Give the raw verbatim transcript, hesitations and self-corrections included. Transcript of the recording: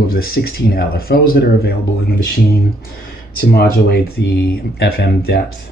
Of the sixteen L F Os that are available in the machine to modulate the F M depth.